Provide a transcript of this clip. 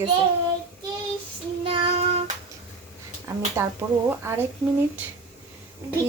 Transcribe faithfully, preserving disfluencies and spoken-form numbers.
গেছে। আমি তারপরও আরেক মিনিট।